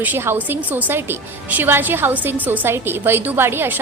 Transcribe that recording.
Rishi housing society, Shivaji housing society, Vaiduwadi अशा.